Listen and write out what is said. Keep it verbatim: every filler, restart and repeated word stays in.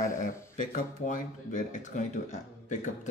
Add a pickup point where it's going to, uh, pick up the